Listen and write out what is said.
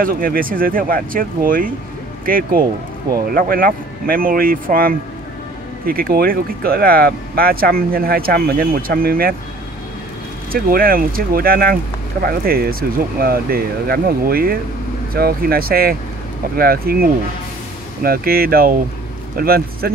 Dụng Nhà Việt xin giới thiệu bạn chiếc gối kê cổ của Lock and Lock Memory Foam. Thì cái gối này có kích cỡ là 300 x 200 và x 100 mm. Chiếc gối này là một chiếc gối đa năng, các bạn có thể sử dụng để gắn vào gối cho khi lái xe hoặc là khi ngủ, là kê đầu, vân vân. Rất.